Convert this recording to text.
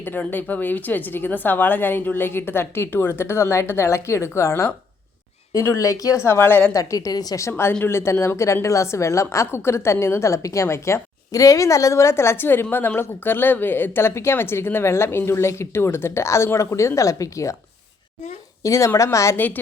ഇട്ടിട്ടുണ്ട്. ഇപ്പോൾ വേവിച്ച് വെച്ചിരിക്കുന്ന സവാള ഞാൻ ഇതിന്റെ ഉള്ളിലേക്ക് ഇട്ട് തട്ടിയിട്ട് കൊടുത്തിട്ട് നന്നായിട്ട് ഇളക്കി എടുക്കുകയാണ്. ഇതിന്റെ ഉള്ളിലേക്ക് സവാള എല്ലാം തട്ടിയിട്ടതിന് ശേഷം അതിന്റെ ഉള്ളിൽ തന്നെ നമുക്ക് 2 ഗ്ലാസ് വെള്ളം ആ കുക്കറിൽ തന്നെ ഒന്ന് തിളപ്പിക്കാൻ വയ്ക്കാം. ഗ്രേവി നല്ലതുപോലെ തിളച്ച് വരുമ്പോൾ നമ്മൾ കുക്കറിൽ തിളപ്പിക്കാൻ വെച്ചിരിക്കുന്ന വെള്ളം ഇതിന്റെ ഉള്ളിലേക്ക് ഇട്ട് കൊടുത്തിട്ട് അതും കൂടെ കൂടി ഒന്ന് തിളപ്പിക്കുക. ഇനി നമ്മുടെ മാരിനേറ്റ്